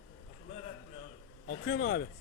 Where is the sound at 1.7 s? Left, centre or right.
Left.